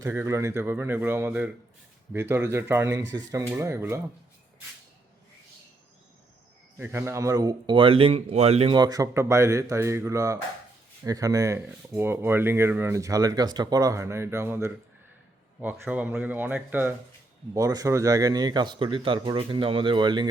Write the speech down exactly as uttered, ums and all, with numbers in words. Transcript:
থেকে এগুলো নিতে পারবেন। এগুলো আমাদের ভিতরে যে টার্নিং সিস্টেমগুলো, এগুলো এখানে আমার ওয়েল্ডিং ওয়েল্ডিং ওয়ার্কশপটা বাইরে, তাই এগুলা এখানে ওয়েল্ডিংয়ের মানে ঝালের কাজটা করা হয় না। এটা আমাদের ওয়ার্কশপ। আমরা কিন্তু অনেকটা বড় সড়ো জায়গা নিয়েই কাজ করি, তারপরেও কিন্তু আমাদের ওয়েল্ডিং।